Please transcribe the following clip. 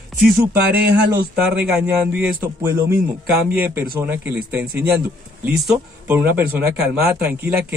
Si su pareja lo está regañando y esto, pues lo mismo, cambie de persona que le está enseñando. ¿Listo? Por una persona calmada, tranquila, que